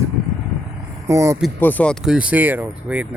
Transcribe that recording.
О, під посадкою сиро, видно.